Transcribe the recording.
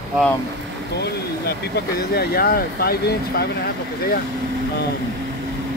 Toda la pipa que es de allá, 5 inch, 5.5, lo que sea.